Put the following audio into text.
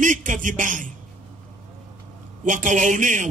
Mika vibaya, wakawaonea.